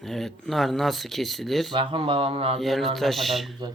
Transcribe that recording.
Evet, nar nasıl kesilir? Bakın babamın aldığı Yerli nar ne kadar taş. güzel.